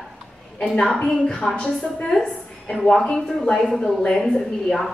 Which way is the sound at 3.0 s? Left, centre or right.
Centre.